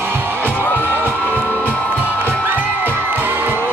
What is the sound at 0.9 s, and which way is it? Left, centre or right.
Music, right.